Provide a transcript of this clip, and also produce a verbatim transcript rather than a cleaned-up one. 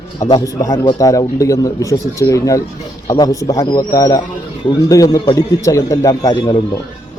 അള്ളാഹു സുബ്ഹാനഹു വതആല ഉണ്ട് എന്ന് വിശ്വസിച്ചു കഴിഞ്ഞാൽ അള്ളാഹു സുബ്ഹാനഹു വതആല ഉണ്ട് എന്ന് പഠിപ്പിച്ച എന്തെല്ലാം കാര്യങ്ങളുണ്ടോ.